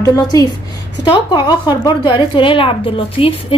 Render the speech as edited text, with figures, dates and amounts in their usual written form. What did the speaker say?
اللطيف. في توقع آخر برضو قالته ليلى عبد اللطيف.